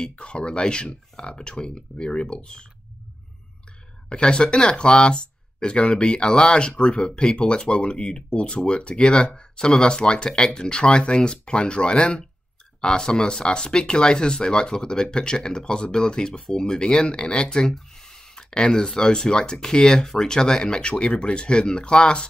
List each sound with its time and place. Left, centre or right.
0.1 s speech: left
4.1 s speech: left